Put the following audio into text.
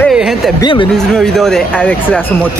Hey gente, bienvenidos a un nuevo video de Alex Motivo.